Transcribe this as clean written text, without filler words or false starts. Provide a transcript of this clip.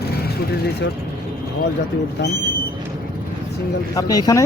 ছুটির রিসোর্ট, ভাওয়াল জাতীয় উদ্যান, সিঙ্গেল। আপনি এখানে?